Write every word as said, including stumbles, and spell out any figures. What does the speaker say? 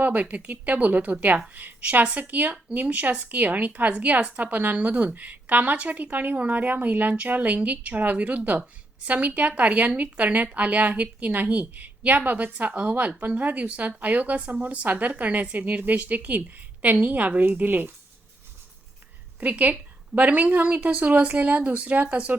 बैठकीत त्या बोलत होत्या. शासकीय, निमशासकीय आणि खाजगी आस्थापनांमधून कामाच्या ठिकाणी होणाऱ्या महिलांच्या लैंगिक छळाविरुद्ध समित्या कार्यान्वित करण्यात आल्या आहेत की नाही, याबाबतचा अहवाल पंधरा दिवसात आयोगासमोर सादर करण्याचे निर्देश देखील त्यांनी यावेळी दिले. क्रिकेट. बर्मिंगहम इथं सुरू असलेल्या दुसऱ्या कसोटी.